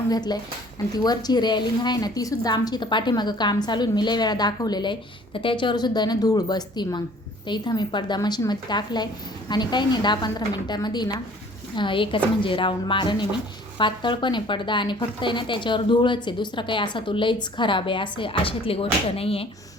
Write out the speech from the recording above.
घेतलं आहे. आणि ती वरची रॅलिंग आहे ना, तीसुद्धा आमची इथं पाठीमागं काम चालू आहे, मी लय वेळा दाखवलेलं आहे, तर त्याच्यावरसुद्धा ना धूळ बसती मग. तर इथं मी पडदा मशीनमध्ये टाकला आहे आणि काही नाही, 10-15 मिनटामध्ये ना एकच म्हणजे राऊंड मारणे मी. पातळ पण आहे पडदा आणि फक्त आहे ना त्याच्यावर धूळच आहे, दुसरा काही असा तो लईच खराब आहे अशातली गोष्ट नाही आहे.